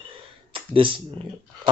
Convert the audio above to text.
This.